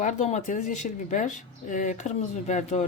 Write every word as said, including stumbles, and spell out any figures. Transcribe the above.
Var domates, yeşil biber, e, kırmızı biber doğruyorum.